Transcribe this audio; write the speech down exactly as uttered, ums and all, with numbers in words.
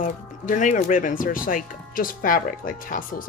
They're not even ribbons, they're just like just fabric, like tassels.